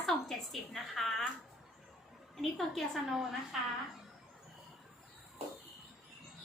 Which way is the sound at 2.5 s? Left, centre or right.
Centre.